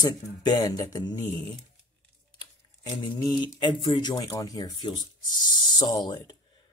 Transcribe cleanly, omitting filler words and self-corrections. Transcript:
Bend at the knee, and the knee, every joint on here feels solid.